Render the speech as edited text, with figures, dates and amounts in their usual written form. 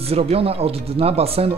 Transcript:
Zrobiona od dna basenu.